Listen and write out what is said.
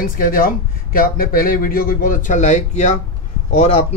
Thanks कहते हैं हम कि आपने पहले वीडियो को बहुत अच्छा लाइक किया और आपने।